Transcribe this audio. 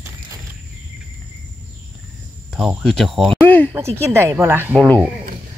เฒ่าคือเจ้าของ มันสิกินได้บ่ล่ะ บ่รู้